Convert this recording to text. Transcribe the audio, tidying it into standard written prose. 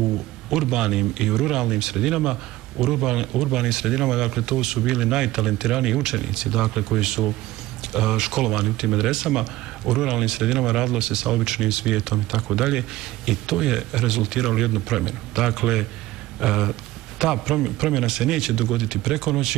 U urbanim i u ruralnim sredinama. U urbanim sredinama, dakle, to su bili najtalentiraniji učenici, dakle, koji su školovani u tim medresama. U ruralnim sredinama radilo se sa običnim svijetom i tako dalje. I to je rezultiralo jednu promjenu. Dakle, ta promjena se neće dogoditi preko noći.